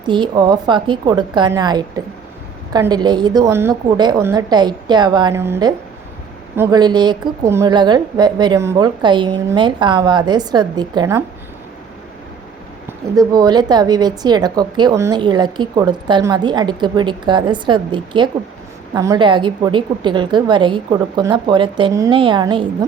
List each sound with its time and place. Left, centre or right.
0.1 s a woman's voice: centre
13.1 s a woman's voice: centre